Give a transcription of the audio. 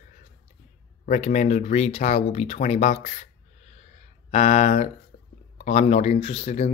Recommended retail will be 20 bucks. I'm not interested in